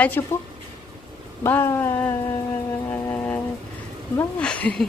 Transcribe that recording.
చెప్పు. Bye bye.